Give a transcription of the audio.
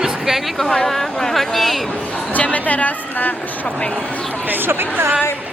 Z kręgli, kochani. Idziemy teraz na shopping. Shopping. Shopping time!